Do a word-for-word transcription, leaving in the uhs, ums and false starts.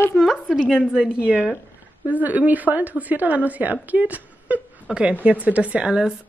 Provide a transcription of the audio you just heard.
Was machst du die ganze Zeit hier? Bist du irgendwie voll interessiert daran, was hier abgeht? Okay, jetzt wird das hier alles.